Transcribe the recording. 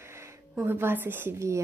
Улыбаться себе.